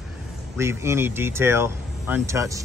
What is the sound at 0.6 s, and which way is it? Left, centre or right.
Speech, centre.